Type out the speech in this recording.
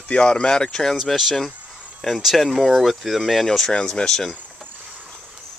The automatic transmission and 10 more with the manual transmission.